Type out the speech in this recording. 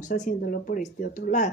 Haciéndolo por este otro lado.